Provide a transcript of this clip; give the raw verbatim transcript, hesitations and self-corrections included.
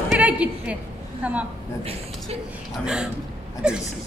Direkt gitti. Tamam. Hadi. Tamam. Hadi.